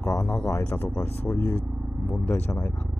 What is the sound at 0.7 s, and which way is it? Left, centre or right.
Speech, left.